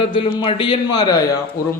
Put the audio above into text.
ത്തിലും മടിയന്മാരായ.